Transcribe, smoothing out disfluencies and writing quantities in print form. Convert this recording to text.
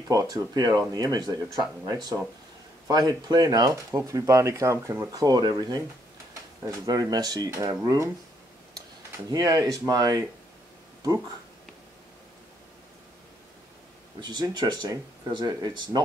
Teapot to appear on the image that you're tracking, right? So if I hit play now, hopefully Bandicam can record everything. There's a very messy room. And here is my book, which is interesting because it's not